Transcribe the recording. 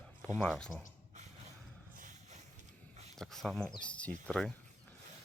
Померзло. Так само ось ці три.